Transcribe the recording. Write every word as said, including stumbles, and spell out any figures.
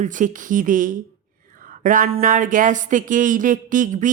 খিদে। রান্নার গ্যাস থেকে ইলেকট্রিক।